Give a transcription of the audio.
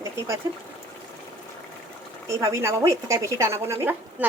দেখতেই পাচ্ছেন, এইভাবেই নামাবো, এর থেকে আর বেশি টানাবো না আমি।